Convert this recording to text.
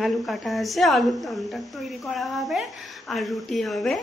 আলু কাটা আছে, আলুর দমটা তৈরি করা হবে আর রুটি হবে।